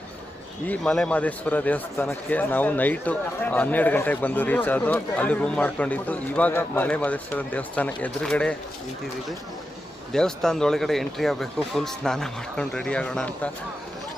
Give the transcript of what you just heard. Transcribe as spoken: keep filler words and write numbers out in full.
ಈ ಮಲೆ ಮಹದೇಶ್ವರ ದೇವಸ್ಥಾನಕ್ಕೆ ನಾವು ನೈಟು ಹನ್ನೆರಡು ಗಂಟೆಗೆ ಬಂದು ರೀಚ್ ಆದೋ. ಅಲ್ಲಿ ರೂಮ್ ಮಾಡ್ಕೊಂಡಿದ್ದು. ಇವಾಗ ಮಲೆ ಮಹದೇಶ್ವರ ದೇವಸ್ಥಾನ ಎದುರುಗಡೆ ನಿಂತಿದ್ದೀವಿ. ದೇವಸ್ಥಾನದ ಒಳಗಡೆ ಎಂಟ್ರಿ ಆಗಬೇಕು, ಫುಲ್ ಸ್ನಾನ ಮಾಡ್ಕೊಂಡು ರೆಡಿ ಆಗೋಣ ಅಂತ.